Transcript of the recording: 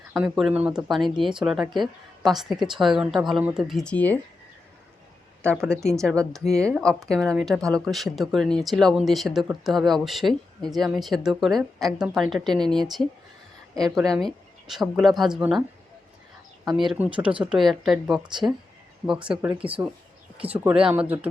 আমি পরিমাণ মতো পানি দিয়ে ছোলাটাকে 5 থেকে 6 ঘন্টা ভালো মতো ভিজিয়ে তারপরে 3-4 বার ধুয়ে অফ ক্যামেরা আমি এটা ভালো করে সেদ্ধ করে নিয়েছি। লবণ দিয়ে সেদ্ধ করতে হবে অবশ্যই। এই যে আমি সেদ্ধ করে একদম পানিটা টেনে নিয়েছি। এরপরে আমি সবগুলা ভাজবো না, আমি এরকম ছোট ছোট এয়ারটাইট বক্সে করে কিছু কিছু করে আমার যতটুকু।